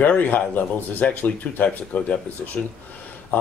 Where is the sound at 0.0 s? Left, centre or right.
Left.